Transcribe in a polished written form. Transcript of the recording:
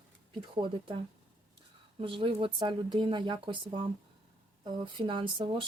Підходите. Можливо, ця людина якось вам фінансово.